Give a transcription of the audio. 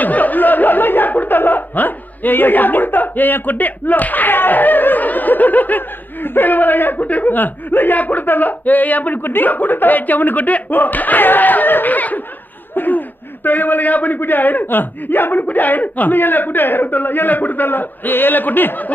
ल ल ल यहाँ कुट् त ल। ए यहाँ कुट्ने, ए यहाँ कुट्ने। ल तैँले मलाई यहाँ कुटेको। ल यहाँ कुट त ल। ए यहाँ पनि कुट्ने, ए त्यहाँ पनि कुट्ने। तैँले मलाई यहाँ पनि कुटे होइन, यहाँ पनि कुटे होइन। ल यसलाई कुटे हेरौँ त ल, यसलाई कुट त ल। ए यसलाई कुट्ने।